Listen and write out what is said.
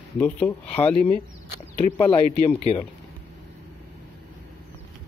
दोस्तों हाल ही में IIITM Kerala.